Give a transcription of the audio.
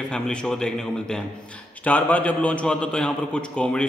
Family show देखने को मिलते हैं। स्टार भारत जब लॉन्च हुआ था तो यहाँ पर कुछ कॉमेडी